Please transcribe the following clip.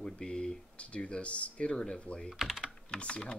Would be to do this iteratively and see how